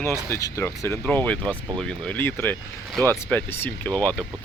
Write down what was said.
4-циліндровий, 2,5 літри, 25,7 кВт.